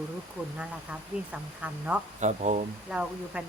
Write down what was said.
รู้คุณนั่นแหละครับยิ่งสำคัญเนาะ ครับผม เราอยู่แผ่น